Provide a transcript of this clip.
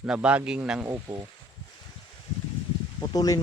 Na baging ng upo. Putulin.